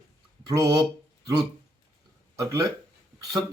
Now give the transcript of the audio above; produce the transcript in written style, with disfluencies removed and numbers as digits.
Flow of truth એટલે સત્ય.